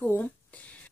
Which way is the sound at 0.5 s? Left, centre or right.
Left.